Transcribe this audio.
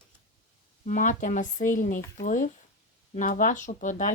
Матиме сильний вплив на вашу подальшу.